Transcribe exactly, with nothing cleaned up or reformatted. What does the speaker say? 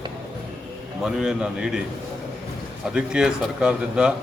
ಮನವಿಯನ್ನು ನೀಡಿ, ಅದಕ್ಕೆ ಸರ್ಕಾರದಿಂದ.